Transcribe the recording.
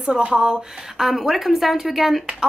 Little haul. What it comes down to, again,